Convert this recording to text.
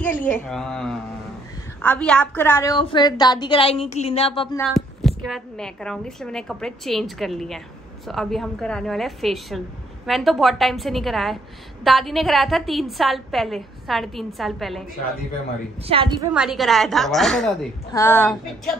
के लिए। हाँ। अभी आप करा रहे हो, फिर दादी कराएंगी क्लीन अप अपना, उसके बाद मैं कराऊंगी, इसलिए मैंने कपड़े चेंज कर लिए हैं। सो अभी हम कराने वाले हैं फेशियल। मैंने तो बहुत टाइम से नहीं कराया है, दादी ने कराया था 3 साल पहले, 3.5 साल पहले। शादी पे हमारी। शादी पे हमारी कराया था। करवाया था दादी? हाँ।